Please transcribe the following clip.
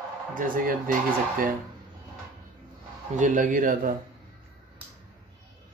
जैसे कि आप देख ही सकते हैं, मुझे लग ही रहा था।